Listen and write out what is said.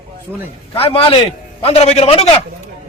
काय माल आहे? 15 रुपये किलो मांडू का?